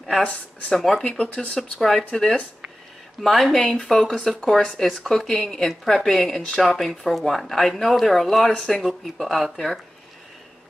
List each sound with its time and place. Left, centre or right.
0.2 s speech: centre
0.7 s speech: centre
1.0 s speech: centre
1.5 s speech: centre
3.2 s speech: centre